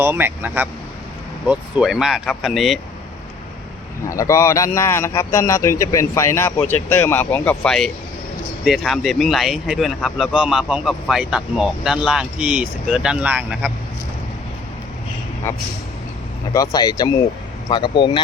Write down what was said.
ล้อแม็กนะครับ รถสวยมากครับคันนี้ แล้วก็ด้านหน้านะครับ ด้านหน้าตัวนี้จะเป็นไฟหน้าโปรเจคเตอร์มาพร้อมกับไฟ Daytime Dimming Light ให้ด้วยนะครับ แล้วก็มาพร้อมกับไฟตัดหมอกด้านล่างที่สเกิร์ตด้านล่างนะครับ ครับ แล้วก็ใส่จมูกฝากระโปรงหน้า